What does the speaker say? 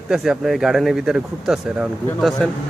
দেখতেছি আপনি গার্ডেনের ভিতরে ঘুরতেছেন, এখন ঘুরতেছেন।